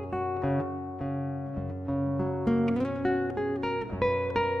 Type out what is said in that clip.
(no speech)